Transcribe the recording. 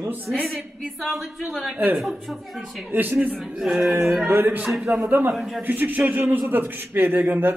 Siz? Evet, bir sağlıkçı olarak da Evet. çok çok teşekkür ederim. Eşiniz böyle bir şey planladı ama küçük çocuğunuzu da küçük bir hediye gönderdi.